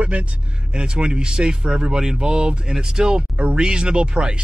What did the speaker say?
Equipment, and it's going to be safe for everybody involved, and it's still a reasonable price.